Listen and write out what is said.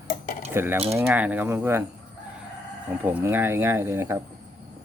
เสร็จแล้วง่ายๆนะครับเพื่อนๆ ของผมง่ายๆเลยนะครับ